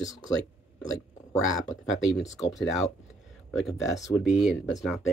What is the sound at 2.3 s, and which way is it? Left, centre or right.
Speech, centre.